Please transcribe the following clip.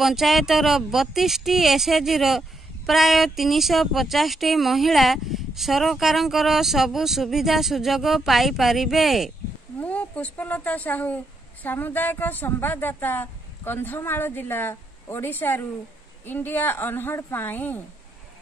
ପଞ୍ଚାୟତର 32ଟି ଏସ୍ଏଚ୍ଜିର ପ୍ରାୟ 350ଟି ମହିଳା ସରକାରଙ୍କର ସବୁ ସୁବିଧା ସୁଯୋଗ ପାଇପାରିବେ। ମୁଁ ପୁଷ୍ପଲତା ସାହୁ, ସାମୁଦାୟିକ ସମ୍ବାଦଦାତା, କନ୍ଧମାଳ ଜିଲ୍ଲା, ଓଡ଼ିଶାରୁ ଇଣ୍ଡିଆ ଅନହର୍ଡ ପାଇଁ।